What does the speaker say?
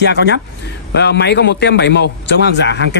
Cao nhất. Và máy có một tem 7 màu, giống hàng giả hàng.